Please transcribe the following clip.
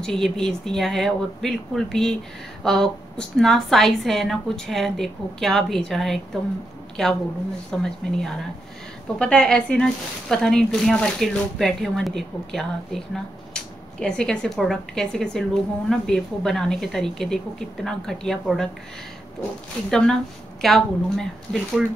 मुझे ये भेज दिया है और बिल्कुल भी उस ना साइज़ है ना कुछ है। देखो क्या भेजा है, एकदम क्या बोलूँ, मुझे समझ में नहीं आ रहा है। तो पता है ऐसे ना पता नहीं दुनिया भर के लोग बैठे हुए हैं, देखो क्या देखना कैसे कैसे प्रोडक्ट, कैसे कैसे लोगों ना बेवकूफ़ बनाने के तरीके, देखो कितना घटिया प्रोडक्ट। तो एकदम ना क्या बोलूँ मैं, बिल्कुल।